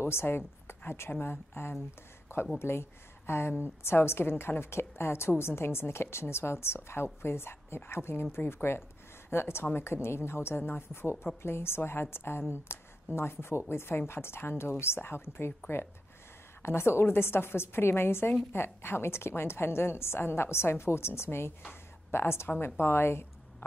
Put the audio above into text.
Also had tremor, quite wobbly. So I was given kind of tools and things in the kitchen as well to sort of help with helping improve grip. And at the time I couldn't even hold a knife and fork properly, so I had a knife and fork with foam padded handles that help improve grip. And I thought all of this stuff was pretty amazing. It helped me to keep my independence, and that was so important to me. But as time went by,